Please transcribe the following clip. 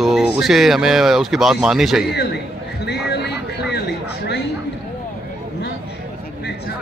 तो उसे हमें उसकी बात माननी चाहिए। Clearly, clearly, clearly trained, much better.